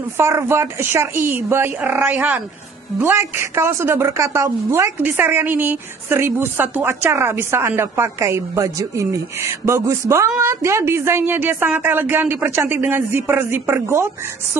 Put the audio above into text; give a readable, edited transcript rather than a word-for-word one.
Farvad Syar'i by Raihan. Black, kalau sudah berkata black di serian ini, 1001 acara bisa Anda pakai baju ini. Bagus banget ya desainnya, dia sangat elegan, dipercantik dengan zipper-zipper gold.